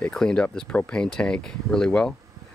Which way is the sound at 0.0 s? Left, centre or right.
Centre.